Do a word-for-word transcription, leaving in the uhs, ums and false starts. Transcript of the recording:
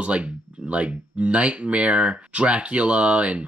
Like, like nightmare Dracula and